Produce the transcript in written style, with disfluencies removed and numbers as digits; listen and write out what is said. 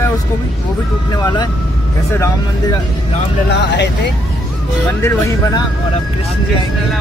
है उसको भी, वो भी टूटने वाला है। जैसे राम मंदिर, रामलला आए थे, मंदिर वहीं बना और अब कृष्ण जी आएंगे।